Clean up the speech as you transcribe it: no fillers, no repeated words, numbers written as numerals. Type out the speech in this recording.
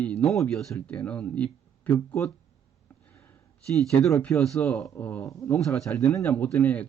농업이었을 때는 이 벼꽃이 제대로 피어서 농사가 잘 되느냐 못 되느냐에.